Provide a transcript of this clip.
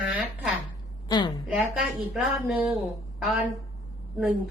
Heart ค่ะ อ่า แล้วก็อีกรอบหนึ่งตอน1